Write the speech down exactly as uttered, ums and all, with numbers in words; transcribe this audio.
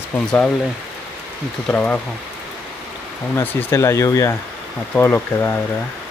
Responsable en tu trabajo. Aún así esté la lluvia a todo lo que da, ¿verdad?